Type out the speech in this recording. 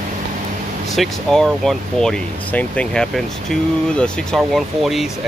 6R140. Same thing happens to the 6R140s.